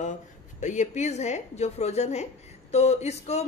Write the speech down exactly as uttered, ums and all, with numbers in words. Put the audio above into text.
ये पीस है जो फ्रोजन है, तो इसको।